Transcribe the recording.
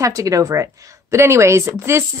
Have to get over it. But anyways, this